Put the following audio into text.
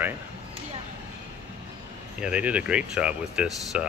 Right? Yeah. Yeah, they did a great job with this.